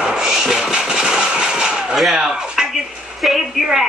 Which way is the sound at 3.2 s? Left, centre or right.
Centre.